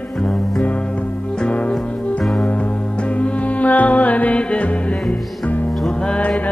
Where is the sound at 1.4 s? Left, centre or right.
Centre.